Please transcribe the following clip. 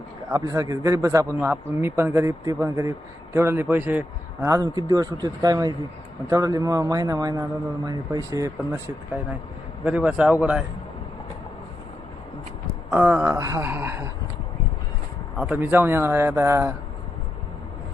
आपल्यासारखेच गरीबच आपण, मी पण गरीब, ती पण गरीब. तेवढ्याले पैसे आणि अजून किती दिवस होते काय माहिती, पण तेवढ्याले मग महिना महिना, दोन दोन महिने पैसे पण नसते, काय नाही. गरीबाचं अवघड आहे. हा हा हा. आता मी जाऊन येणार आहे आता.